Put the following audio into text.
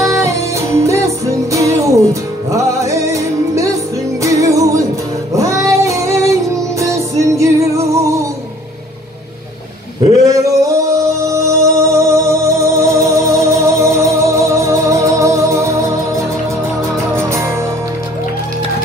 I ain't missing you. I ain't missing you. I ain't missing you at all.